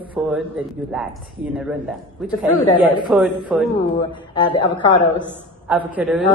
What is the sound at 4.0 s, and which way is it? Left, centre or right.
Speech, centre.